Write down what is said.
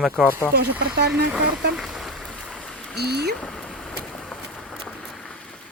Карта. Тоже портальная карта. И.